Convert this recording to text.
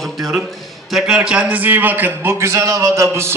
Diyorum. Tekrar kendinize iyi bakın. Bu güzel havada, bu